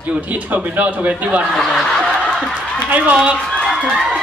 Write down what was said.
อยู่ที่ Terminal 21 หมดเลย ใครบอก